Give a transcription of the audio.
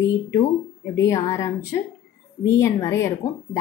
V2 இப்படி ஆரம்பித்து VN வரைய இருக்கும்.